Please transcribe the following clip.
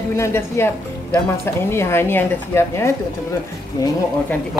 Adunan dah siap. Dah masak ini, ha, ini yang dah siap ya. Tu tengok, oh, cantik.